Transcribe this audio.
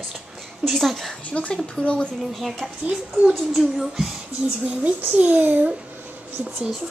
And she's like, she looks like a poodle with her new haircut. She's a golden doodle. She's really cute. You can see his